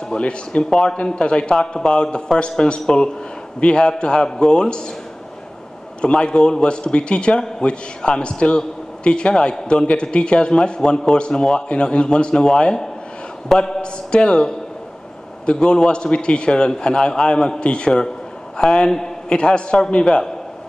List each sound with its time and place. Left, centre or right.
0.1 s a man's voice: centre
5.9 s a man's voice: centre